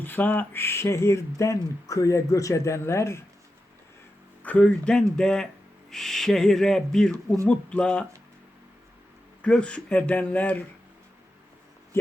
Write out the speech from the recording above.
Olsa şehirden köye göç edenler, köyden de şehire bir umutla göç edenler.